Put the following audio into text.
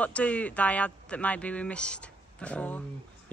What do they add that maybe we missed before?